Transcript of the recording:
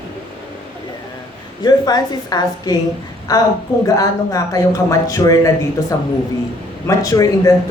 Your fans is asking kung gaano nga kayo ka-mature na dito sa movie. Mature in the